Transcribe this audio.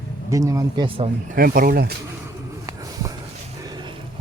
Guinayangan, Quezon. Ayan, parola.